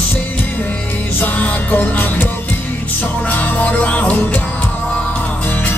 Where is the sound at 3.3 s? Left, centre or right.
Left.